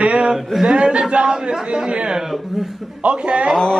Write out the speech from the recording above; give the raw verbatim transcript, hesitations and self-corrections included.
If there's Dominic in here. Okay.